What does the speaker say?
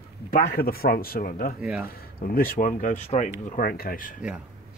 Back of the front cylinder. Yeah. And this one goes straight into the crankcase. Yeah.